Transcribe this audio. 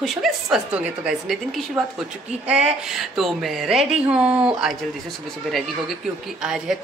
खुश होंगे, स्वस्थ होंगे। तो गाइस नए दिन की शुरुआत हो चुकी है, तो मैं रेडी हूँ। आज जल्दी से सुबह सुबह रेडी हो गई क्योंकि आज है।